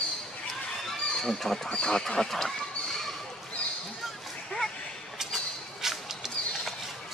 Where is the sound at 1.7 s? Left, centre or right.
Left.